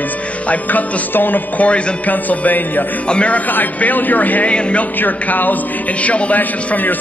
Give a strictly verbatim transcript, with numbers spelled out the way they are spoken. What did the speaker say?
I've cut the stone of quarries in Pennsylvania. America, I've baled your hay and milked your cows and shoveled ashes from your